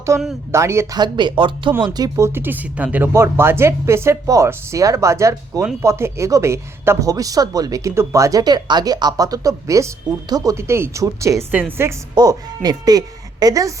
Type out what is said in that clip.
দাঁড়িয়ে থাকবে অর্থমন্ত্রীর প্রতিটি সিদ্ধান্তের ওপর। বাজেট পেশের পর শেয়ার বাজার কোন পথে এগোবে তা ভবিষ্যৎ বলবে, কিন্তু বাজেটের আগে আপাতত বেশ ঊর্ধ্বগতিতেই ছুটছে সেন্সেক্স ও নিফটি। এদিন।